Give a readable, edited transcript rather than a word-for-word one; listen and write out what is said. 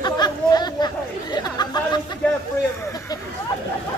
Trying to walk away. I managed to get free of her.